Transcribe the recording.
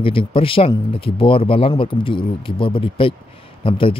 Ka jingpyrshang na ki bor balang bad kumjuh ruh ki bor ba dei peit na bynta.